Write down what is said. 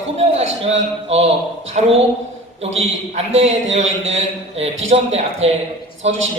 호명하시면 바로 여기 안내되어 있는 비전대 앞에 서주시면.